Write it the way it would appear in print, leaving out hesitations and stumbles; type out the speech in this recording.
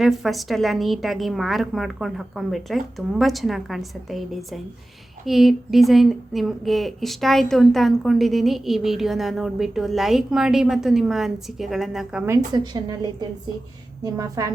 ಫಸ್ಟೆಲ್ಲ ನೀಟಾಗಿ ಮಾರ್ಕ್ ಮಾಡ್ಕೊಂಡು ಹಾಕ್ಕೊಂಡ್ಬಿಟ್ರೆ ತುಂಬ ಚೆನ್ನಾಗಿ ಕಾಣಿಸುತ್ತೆ ಈ ಡಿಸೈನ್. ಈ ಡಿಸೈನ್ ನಿಮಗೆ ಇಷ್ಟ ಆಯಿತು ಅಂತ ಅಂದ್ಕೊಂಡಿದ್ದೀನಿ. ಈ ವಿಡಿಯೋನ ನೋಡಿಬಿಟ್ಟು ಲೈಕ್ ಮಾಡಿ ಮತ್ತು ನಿಮ್ಮ ಅನಿಸಿಕೆಗಳನ್ನು ಕಮೆಂಟ್ ಸೆಕ್ಷನ್ನಲ್ಲಿ ತಿಳಿಸಿ. ನಿಮ್ಮ ಫ್ಯಾಮಿಲಿ.